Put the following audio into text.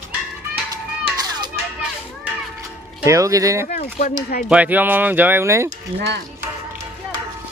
એવું કીધું ને? ઉપરની સાઈડ. અહીંથી આમ આમ જવાય એવું નહીં? ના.